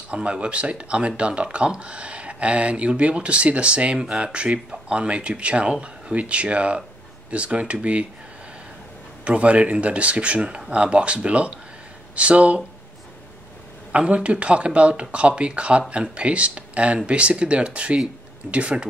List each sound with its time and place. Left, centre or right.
0.1 s speech: right
9.2 s speech: right
13.9 s speech: right